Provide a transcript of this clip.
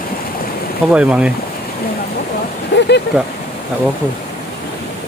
Apa emangnya? Ya nggak apa-apa. Gak apa-apa.